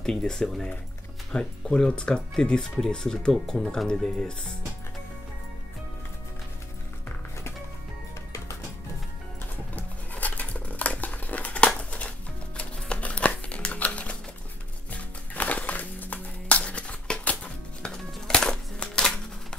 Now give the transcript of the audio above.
いいですよね。はい、これを使ってディスプレイするとこんな感じです。